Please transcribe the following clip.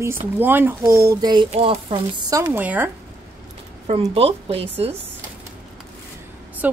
Least one whole day off from somewhere, from both places. So.